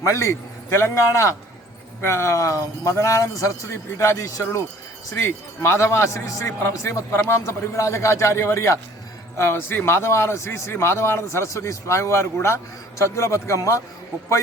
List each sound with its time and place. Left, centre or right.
0.0 s a man's voice: left
5.5 s a man's voice: left
9.4 s a man's voice: left